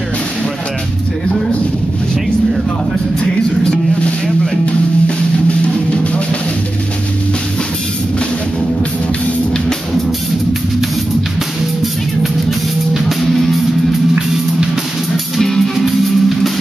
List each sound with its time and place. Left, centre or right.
3.6 s a sound: left
13.3 s music: centre
14.1 s music: centre
15.3 s music: centre
15.8 s music: centre